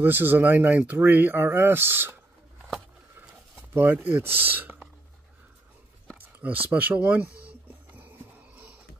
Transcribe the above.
This is a 993 RS, but it's a special one.